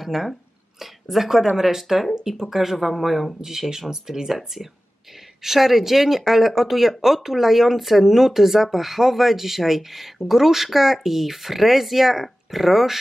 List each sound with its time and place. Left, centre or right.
0.0 s speech: centre
4.3 s speech: centre